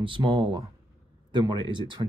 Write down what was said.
Smaller than what it is at